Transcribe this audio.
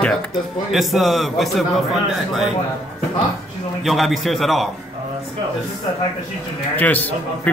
Deck. It's a real fun deck. Like, you don't gotta be serious at all. Just